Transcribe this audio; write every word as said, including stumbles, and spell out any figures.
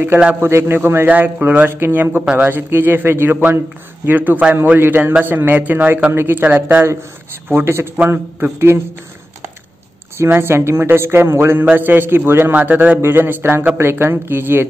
आपको देखने को मिल जाए। कोलराउश के नियम को परिभाषित कीजिए। फिर zero point zero two five mole litre inverse methanoic अम्ल की चालकता forty six point fifteen siemens centimetre square mole inverse है। इसकी भोजन मात्रा तथा वियोजन स्थिरांक का परिकलन कीजिए।